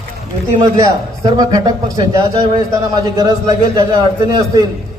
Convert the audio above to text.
युतीमधल्या सर्व घटक पक्ष ज्या ज्या वेळेस त्यांना माझी गरज लागेल, ज्या ज्या अडचणी असतील.